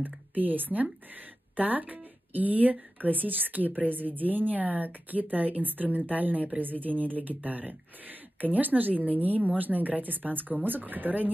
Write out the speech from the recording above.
К песням, так и классические произведения, какие-то инструментальные произведения для гитары. Конечно же, на ней можно играть испанскую музыку, которая не